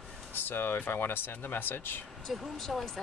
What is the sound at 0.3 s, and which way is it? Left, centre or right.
Speech, left.